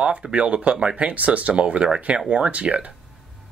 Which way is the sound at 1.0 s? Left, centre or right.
Right.